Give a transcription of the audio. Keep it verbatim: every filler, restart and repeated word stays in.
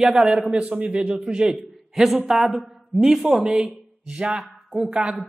E a galera começou a me ver de outro jeito. Resultado, me formei já com cargo.